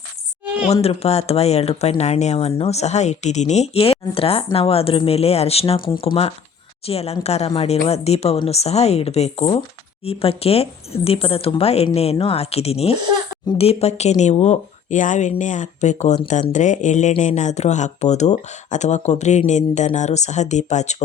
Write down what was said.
1 ರೂಪಾಯಿ ಅಥವಾ 2 ರೂಪಾಯಿ ನಾಣ್ಯವನ್ನು ಸಹ ಇಟ್ಟಿದ್ದೀನಿ. ನಂತರ ನಾವು ಅದ್ರ ಮೇಲೆ ಅರಿಶಿನ ಕುಂಕುಮ ಹಚ್ಚಿ ಅಲಂಕಾರ ಮಾಡಿರುವ ದೀಪವನ್ನು ಸಹ ಇಡಬೇಕು. ದೀಪದ ತುಂಬ ಎಣ್ಣೆಯನ್ನು ಹಾಕಿದ್ದೀನಿ. ದೀಪಕ್ಕೆ ನೀವು ಯಾವ ಎಣ್ಣೆ ಹಾಕಬೇಕು ಅಂತಂದರೆ ಎಳ್ಳೆಣ್ಣೆನಾದರೂ ಹಾಕ್ಬೋದು ಅಥವಾ ಕೊಬ್ಬರಿ ಎಣ್ಣೆಯಿಂದನಾದ್ರು ಸಹ ದೀಪ ಹಚ್ಬೋದು.